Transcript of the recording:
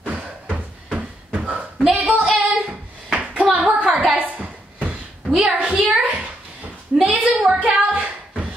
Navel in. Come on, work hard, guys. We are here. Amazing workout.